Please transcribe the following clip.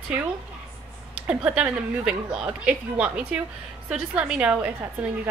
too and put them in the moving vlog if you want me to. So just let me know if that's something you